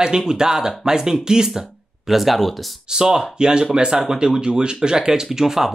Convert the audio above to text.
Mais bem cuidada, mais benquista pelas garotas. Só que antes de começar o conteúdo de hoje, eu já quero te pedir um favor.